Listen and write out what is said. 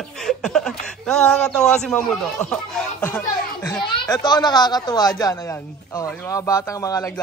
Nakakatawa si Mahmood, oh. Ito ang nakakatuwa dyan, ayan. Oh, yung mga batang mga.